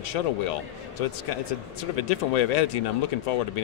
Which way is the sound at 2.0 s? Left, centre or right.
Left.